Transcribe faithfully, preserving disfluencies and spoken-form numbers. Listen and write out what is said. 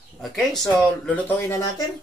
Okay, so lulutuin na natin.